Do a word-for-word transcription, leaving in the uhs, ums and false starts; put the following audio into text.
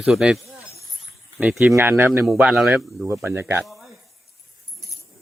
สุดใน ในทีมงานนะครับในหมู่บ้านเราเลยครับดูครับบรรยากาศ